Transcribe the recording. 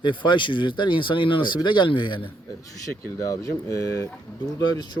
Fahiş ücretler insanın inanası bile gelmiyor yani. Evet, şu şekilde abicim. Burada biz çok